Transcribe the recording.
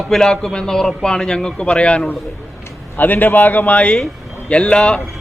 നടപ്പിലാക്കുമെന്ന ഉറപ്പാണ് ഞങ്ങൾക്ക് പറയാനുള്ളത്. അതിന്റെ ഭാഗമായി എല്ലാ